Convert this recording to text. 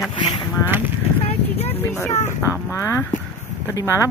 Teman-teman, ini baru pertama. Tadi malam.